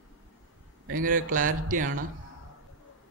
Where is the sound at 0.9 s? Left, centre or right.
Right.